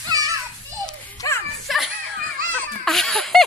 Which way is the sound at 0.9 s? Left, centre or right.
Centre.